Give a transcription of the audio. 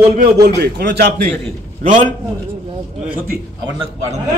বলবে, ও বলবে, কোনো চাপ নেই। রোল। সত্যি আমার না খুব আনন্দ।